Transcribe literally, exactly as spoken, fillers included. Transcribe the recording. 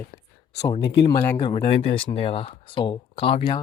So Nikhil Maliyakkal winner అని తెలిసిందే కదా. సో కావ్య.